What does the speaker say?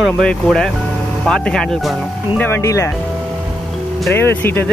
ரொம்பவே கூட பார்த்து ஹேண்டில் பண்ணணும். இந்த வண்டியில் டிரைவர் சீட் வந்து.